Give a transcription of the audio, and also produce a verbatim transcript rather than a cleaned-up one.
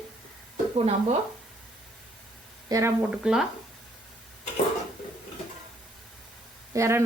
இப்போ நம்ம எறா போட்டுக்கலாம். எறா.